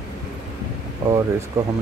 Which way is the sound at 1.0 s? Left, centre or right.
Centre.